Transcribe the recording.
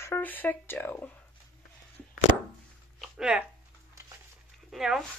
Perfecto. Yeah. Now,